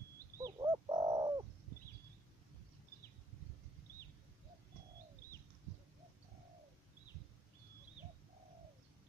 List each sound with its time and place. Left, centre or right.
0.4 s bird: centre